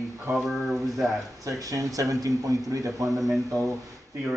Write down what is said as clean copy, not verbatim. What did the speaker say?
Cover, what was that? Section 17.3, the fundamental theorem.